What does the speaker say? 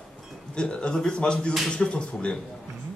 Also wie zum Beispiel dieses Beschriftungsproblem.